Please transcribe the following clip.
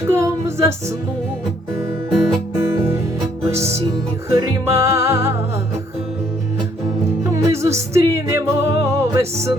Засну в осінніх грімах ми зустрінемо весну.